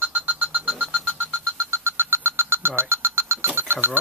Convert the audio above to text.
Right, got the cover.